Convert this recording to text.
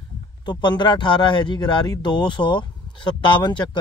तो 15-18 है जी गरारी, 257 चक्कर।